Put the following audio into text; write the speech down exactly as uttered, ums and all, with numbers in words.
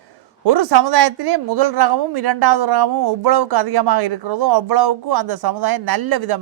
ஒரு சமுதாயத்திலே முதல் ரகமும் இரண்டாவது ரகமும் எவ்வளவுக்கு அதிகமாக இருக்கிறதோ அவ்வளவுக்கு அந்த சமுதாயம் நல்ல விதமாக.